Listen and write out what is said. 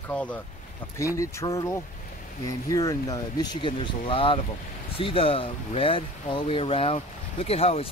Called a painted turtle, and here in Michigan there's a lot of them. See the red all the way around? Look at how his